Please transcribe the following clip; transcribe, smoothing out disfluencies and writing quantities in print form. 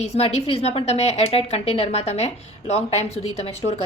Deep ફ્રીઝમાં પણ તમે airtight કન્ટેનરમાં તમે લોંગ ટાઈમ સુધી તમે સ્ટોર.